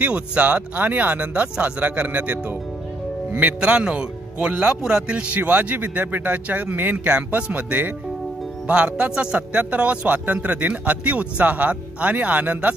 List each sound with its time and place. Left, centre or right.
0.0 s a man's voice: right
3.3 s a man's voice: right